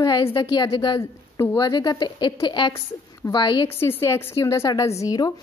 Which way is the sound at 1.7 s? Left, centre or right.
Left.